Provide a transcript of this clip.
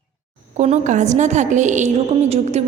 কোনো কাজ না থাকলে এইরকমই যুক্তি।